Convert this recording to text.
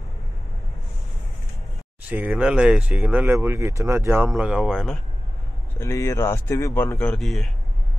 Signal है, signal है बोल के इतना जाम लगा हुआ है ना। चलिए ये रास्ते भी बंद कर दिए।